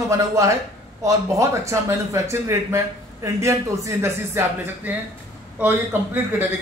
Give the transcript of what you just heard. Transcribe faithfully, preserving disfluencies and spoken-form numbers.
बना हुआ है और बहुत अच्छा मैन्युफैक्चरिंग रेट में इंडियन तुलसी इंडस्ट्रीज से आप ले सकते हैं। और ये कंप्लीट।